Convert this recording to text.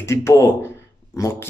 Tipo no.